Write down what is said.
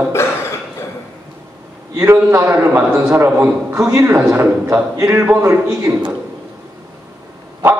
이런 나라를 만든 사람은 그 길을 한 사람입니다. 일본을 이긴 것.